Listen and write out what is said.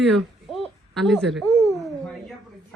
দিও আলিজারে।